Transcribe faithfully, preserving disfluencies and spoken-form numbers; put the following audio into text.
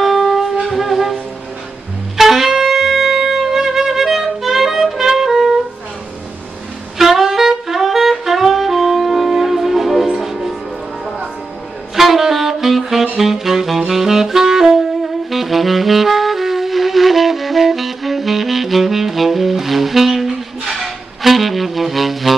(no speech)